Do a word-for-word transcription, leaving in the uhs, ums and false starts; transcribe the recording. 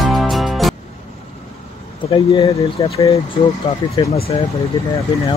तो गाइस ये है रेल कैफ़े जो काफ़ी फेमस है बरेली में, अभी नया।